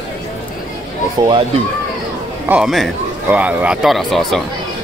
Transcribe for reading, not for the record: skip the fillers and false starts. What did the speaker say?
Before I do. Oh man. Oh, I thought I saw something.